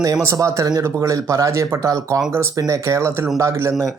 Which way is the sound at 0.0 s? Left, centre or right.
Right.